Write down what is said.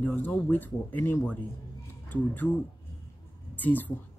Does not wait for anybody to do things for.